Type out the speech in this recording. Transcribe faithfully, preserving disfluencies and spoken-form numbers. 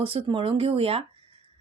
व्यवस्थित मळून घेऊया.